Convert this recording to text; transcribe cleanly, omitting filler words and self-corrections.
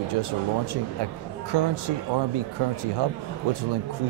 We just are launching a currency, RMB currency hub, which will increase.